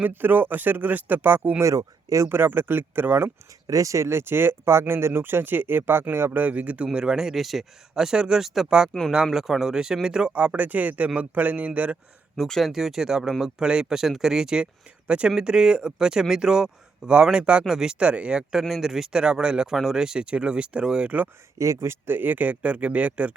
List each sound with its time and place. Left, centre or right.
0.1 s speech: right
1.6 s speech: right
2.2 s speech: right
3.7 s speech: right
6.4 s speech: right
6.8 s speech: centre
8.9 s speech: centre
9.2 s speech: centre; by 11.9 s right
12.4 s a man's voice: centre
21.6 s speech: right